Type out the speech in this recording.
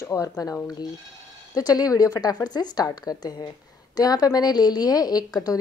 और बनाऊंगी। तो चलिए वीडियो फटाफट से स्टार्ट करते हैं। तो यहाँ पे मैंने ले ली है एक कटोरी।